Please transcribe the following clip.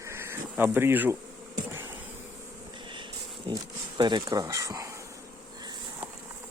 Обріжу і перекрашу.